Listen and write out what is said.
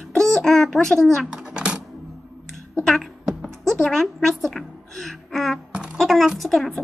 3 по ширине. Итак, и белая мастика. Это у нас 14.